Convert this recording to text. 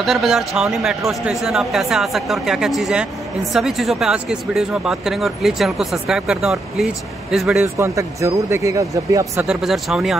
सदर बाजार छावनी मेट्रो स्टेशन आप कैसे आ सकते हैं और क्या क्या चीज़ें हैं, इन सभी चीज़ों पे आज के इस वीडियो में बात करेंगे। और प्लीज़ चैनल को सब्सक्राइब कर दें और प्लीज़ इस वीडियो को अंत तक जरूर देखिएगा। जब भी आप सदर बाजार छावनी।